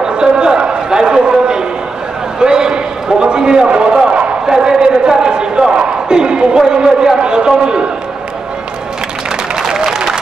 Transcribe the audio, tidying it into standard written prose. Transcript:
的身份来做声明。所以，我们今天的活动在这边的占领行动，并不会因为这样子而终止。